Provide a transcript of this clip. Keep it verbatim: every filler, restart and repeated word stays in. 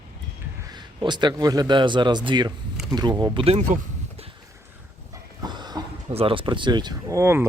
Ось так виглядає зараз двір другого будинку. Зараз працюють он.